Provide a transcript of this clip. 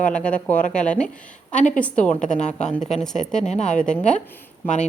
వాళ్ళం కదా కూరగాయలని అనిపిస్తూ ఉంటుంది నాకు. అందుకనేసి అయితే నేను ఆ విధంగా మన.